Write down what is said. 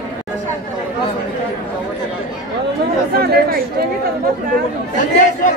संदेश.